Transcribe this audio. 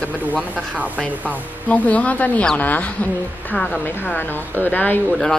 จะมาดูว่ามันจะขาวไปหรือเปล่ารองพื้นค่อนข้างจะเหนียวนะอันนี้ทากับไม่ทาเนาะเออได้อยู่เดี๋ยวเรา